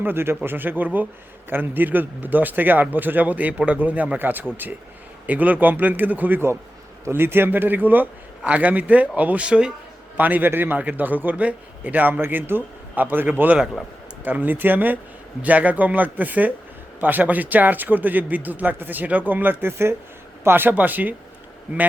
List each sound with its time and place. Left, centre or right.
0.0 s a man's voice: right